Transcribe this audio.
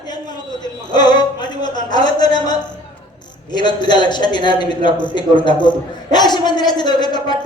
तेच म्हणत होते मग. हो. मध्ये होता ना. होतो ना मग. हे बघ, तुझ्या लक्षात येणार नाही, मी तुला कृत्य करून दाखवतो. या अशी मंदिराचे दोघे कपाट.